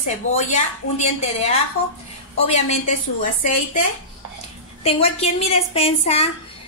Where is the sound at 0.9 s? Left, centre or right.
Centre.